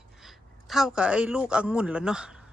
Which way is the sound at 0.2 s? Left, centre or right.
Centre.